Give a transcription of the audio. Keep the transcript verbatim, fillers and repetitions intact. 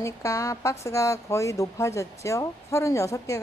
그러니까 박스가 거의 높아졌죠. 서른여섯 개.